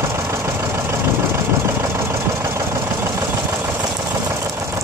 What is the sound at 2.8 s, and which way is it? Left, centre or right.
Engine, right.